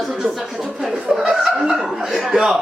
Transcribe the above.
저 진짜 개쪽팔려. 야.